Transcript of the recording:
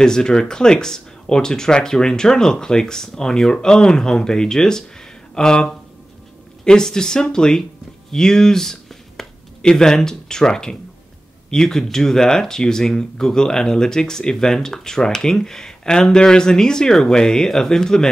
Visitor clicks or to track your internal clicks on your own homepages is to simply use event tracking. You could do that using Google Analytics event tracking, and there is an easier way of implementing.